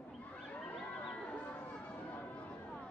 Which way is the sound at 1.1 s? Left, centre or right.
Left.